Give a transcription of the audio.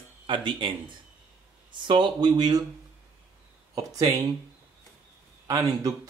at the end. So we will obtain an inductor.